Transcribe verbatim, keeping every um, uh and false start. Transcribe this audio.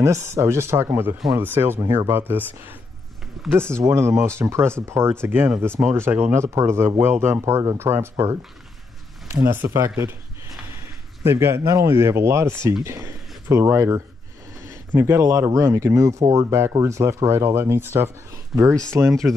And this, I was just talking with one of the salesmen here about this. This is one of the most impressive parts, again, of this motorcycle, another part of the well-done part on Triumph's part. And that's the fact that they've got, not only do they have a lot of seat for the rider, and you've got a lot of room. You can move forward, backwards, left, right, all that neat stuff. Very slim through the